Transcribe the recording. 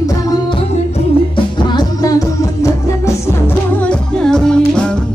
Pantang mundur terus nyambut gawe.